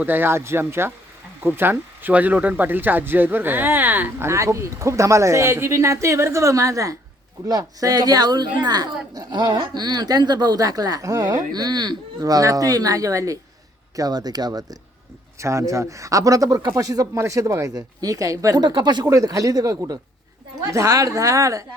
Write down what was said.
होत्या ह्या आजी आमच्या, खूप छान. शिवाजी लोटन पाटीलच्या आजी आहेत बरं का ह्या. आणि खूप खूप धमाल आहे. सयाजी बी नातू आहे बरं का भाऊ माझा. कुठला? सयाजी आवडूच ना. त्यांचा भाऊ धाकला. वा, वा, नातू आहे माझेवाले. क्या बात आहे, क्या बात आहे. छान छान. आपण आता बरं कपाशीचं मला शेत बघायचं आहे. हे काय बरं. कुठं कपाशी कुठं येते? खाली येते का कुठं? झाड झाड.